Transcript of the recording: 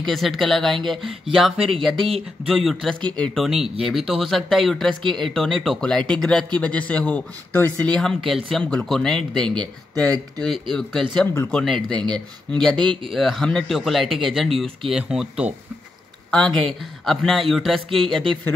Acid का लगाएंगे, या फिर यदि जो यूट्रस की एटोनी, ये भी तो हो सकता है यूट्रस की एटोनी टोकोलाइटिक ड्रग की वजह से हो, तो इसलिए हम कैल्शियम ग्लूकोनेट देंगे, कैल्शियम ग्लूकोनेट देंगे यदि हमने टोकोलाइटिक एजेंट यूज़ किए हों तो। आगे अपना यूट्रस की यदि।